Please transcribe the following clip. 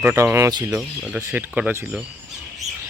টাঙানো ছিল, একটা সেট করা ছিল।